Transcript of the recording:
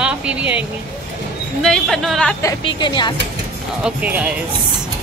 हाँ, पी भी आएंगे। नहीं, पर नवरात्र पी के नहीं आ सकते। Okay guys.